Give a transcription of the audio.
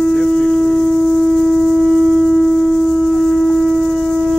(no speech)